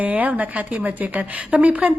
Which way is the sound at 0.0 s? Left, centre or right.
Right.